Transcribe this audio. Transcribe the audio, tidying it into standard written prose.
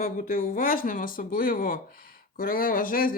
Бути уважним, особливо королева жезлів.